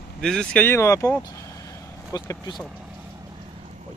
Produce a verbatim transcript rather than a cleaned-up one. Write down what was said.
Des escaliers dans la pente, pas ce qu'il y a de plus simple.